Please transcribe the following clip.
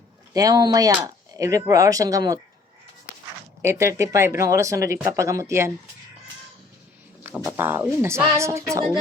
Tingnan mo mamaya, every 4 hours ang gamot. 8:35, anong oras sunod ipapagamot yan? Kabatao yun, nasasakit sa ulo.